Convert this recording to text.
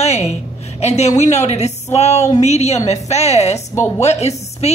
And then we know that it's slow, medium, and fast, but what is the speed?